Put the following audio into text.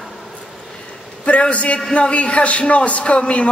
Prevzetno vihaš nos, ko mimo.